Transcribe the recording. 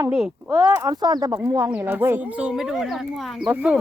ดิเอ้ยออนซ่อนแต่บักม่วงนี่แหละเว้ย ซูมซูมไม่ดูนะ บ่ซูม